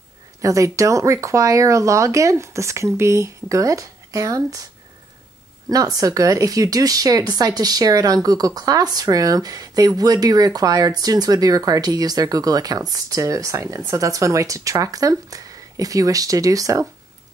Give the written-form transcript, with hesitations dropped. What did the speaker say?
Now they don't require a login. This can be good and not so good. If you do decide to share it on Google Classroom, they would be required, students would be required to use their Google accounts to sign in. So that's one way to track them if you wish to do so.